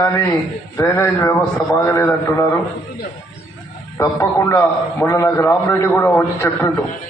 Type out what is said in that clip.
కానీ డ్రైనేజ్ వ్యవస్థ బాగలేదంటున్నారు. తప్పకుండా మొన్న నాకు రామరెడ్డి కూడా వచ్చి చెప్పిండు.